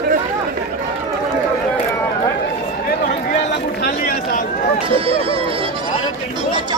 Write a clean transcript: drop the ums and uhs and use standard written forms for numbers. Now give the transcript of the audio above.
उठा लिया साहब।